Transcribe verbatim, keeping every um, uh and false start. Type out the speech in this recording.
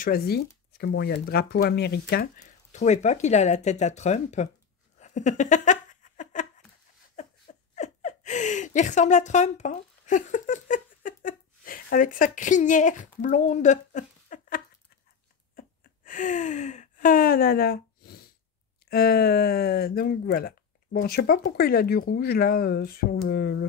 Choisi, parce que bon, il y a le drapeau américain. Vous trouvez pas qu'il a la tête à Trump? Il ressemble à Trump, hein? Avec sa crinière blonde. Ah là là. Euh, donc voilà. Bon, je sais pas pourquoi il a du rouge là euh, sur le, le